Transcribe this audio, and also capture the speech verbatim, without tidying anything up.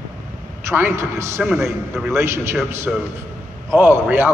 Trying to disseminate the relationships of all the realities.